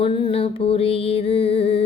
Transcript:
ஒன்று புரியுது.